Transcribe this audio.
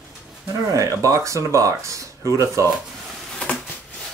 Alright, a box in a box. Who would have thought?